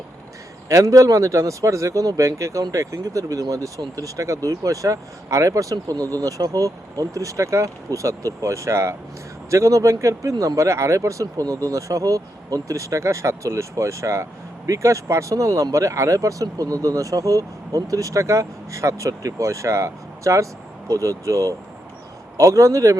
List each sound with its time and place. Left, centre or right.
0.7 s speech: right
5.7 s speech: right